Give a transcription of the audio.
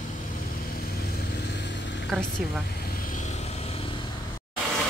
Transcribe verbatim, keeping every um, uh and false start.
Красиво.